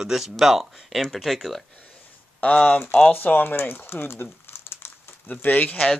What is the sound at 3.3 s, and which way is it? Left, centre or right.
Speech, left.